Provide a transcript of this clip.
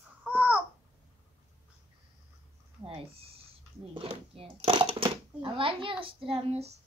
Xo'p. Bu yerga. Avval yig'ishtiramiz.